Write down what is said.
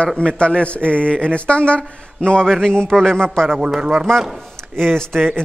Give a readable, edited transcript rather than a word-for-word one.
Metales en estándar, no va a haber ningún problema para volverlo a armar.